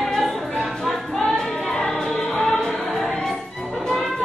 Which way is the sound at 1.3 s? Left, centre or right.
Centre.